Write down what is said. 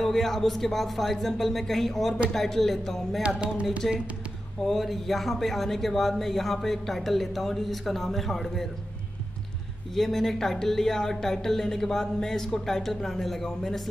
हो गया। अब उसके बाद फॉर एग्जांपल मैं कहीं और पे टाइटल लेता हूँ, मैं आता हूँ नीचे और यहाँ पे आने के बाद मैं यहाँ पे एक टाइटल लेता हूँ जी जिसका नाम है हार्डवेयर। ये मैंने एक टाइटल लिया और टाइटल लेने के बाद मैं इसको टाइटल बनाने लगा हूँ। मैंने।